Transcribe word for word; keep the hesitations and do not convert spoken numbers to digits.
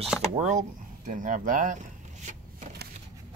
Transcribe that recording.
Versus the World. Didn't have that.